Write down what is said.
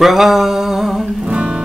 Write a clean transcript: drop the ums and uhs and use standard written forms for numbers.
From.